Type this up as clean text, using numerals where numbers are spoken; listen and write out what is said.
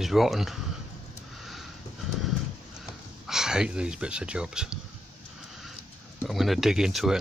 Is rotten. I hate these bits of jobs. I'm going to dig into it.